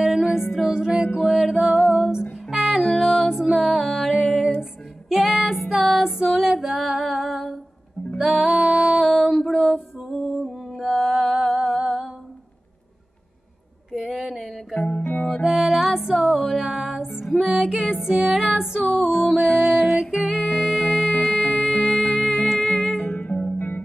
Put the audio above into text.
Nuestros recuerdos en los mares y esta soledad tan profunda que en el canto de las olas me quisiera sumergir.